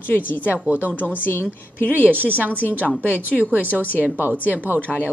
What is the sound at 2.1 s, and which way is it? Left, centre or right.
Speech, right.